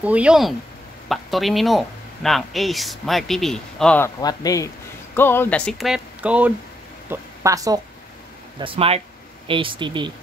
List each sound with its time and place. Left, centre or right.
0.0 s speech: centre
4.2 s a woman's voice: centre